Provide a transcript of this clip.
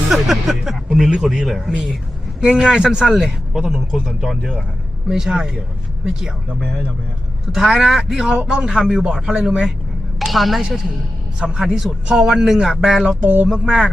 มันมีลึกกว่านี้เลยฮะ มีง่ายๆ สั้น ๆ เลย เพราะถนนคนสัญจรเยอะอะฮะ ไม่ใช่ ไม่เกี่ยว ไม่เกี่ยว ยอมแพ้ยอมแพ้ สุดท้ายนะ ที่เขาต้องทำบิลบอร์ดเพราะอะไรรู้ไหม ความน่าเชื่อถือสำคัญที่สุด พอวันหนึ่งอ่ะแบรนด์เราโตมากๆ